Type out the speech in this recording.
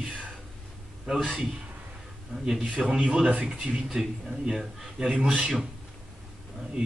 Là aussi, il y a différents niveaux d'affectivité. Il y a l'émotion. Et